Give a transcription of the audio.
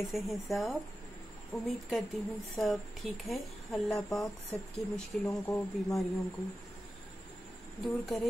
कैसे हैं सब? उम्मीद करती हूँ सब ठीक है। अल्लाह पाक सबकी मुश्किलों को, बीमारियों को दूर करे।